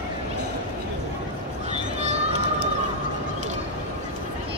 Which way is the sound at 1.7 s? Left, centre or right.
Right.